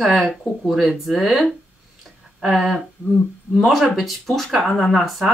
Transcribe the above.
Kukurydzy, może być puszka ananasa.